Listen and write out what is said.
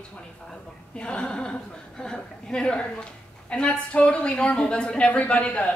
25 of them. Yeah. Okay. And that's totally normal. That's what everybody does.